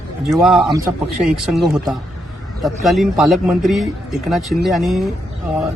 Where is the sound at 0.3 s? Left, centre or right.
Centre.